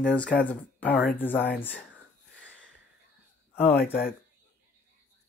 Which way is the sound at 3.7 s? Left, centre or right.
Left.